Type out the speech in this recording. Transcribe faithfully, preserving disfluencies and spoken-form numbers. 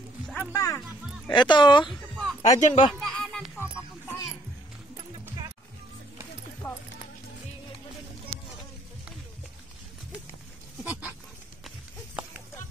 Saan ba? Eto oh. Ah, dyan ba? Daanan po, papunta.